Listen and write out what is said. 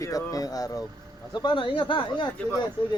Pick up ngayong araw. So paano? Ingat ha, ingat. Sige, sige.